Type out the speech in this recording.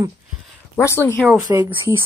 Wrestling Hero Figs, he